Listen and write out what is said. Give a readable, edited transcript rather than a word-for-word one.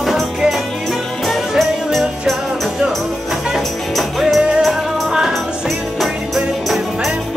Look at you and tell your little child to done. Well, I'm a seeing pretty baby with a man.